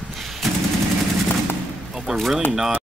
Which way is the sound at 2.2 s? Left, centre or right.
Centre.